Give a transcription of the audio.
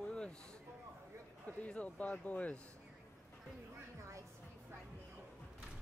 Look at this. Look at these little bad boys. Really, really nice, really friendly.